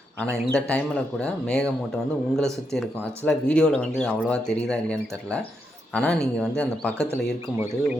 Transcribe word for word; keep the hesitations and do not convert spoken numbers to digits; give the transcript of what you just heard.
ஆனால் இந்த டைமில் கூட மேகமூட்டம் வந்து உங்களை சுற்றி இருக்கும். ஆக்சுவலாக வீடியோவில் வந்து அவ்வளோவா தெரியுதா இல்லையான்னு தெரில. ஆனால் நீங்கள் வந்து அந்த பக்கத்தில் இருக்கும்போது.